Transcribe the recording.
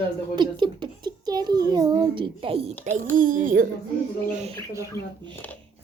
Pıtı pıtı geliyor. Dayı dayı. Buraların fotoğrafını atmış.